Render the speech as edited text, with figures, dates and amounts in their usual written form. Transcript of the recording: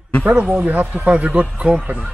First of all, you have to find a good company.